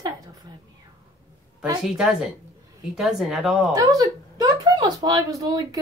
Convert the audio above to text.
But he doesn't. He doesn't at all. That pretty much probably was the only good.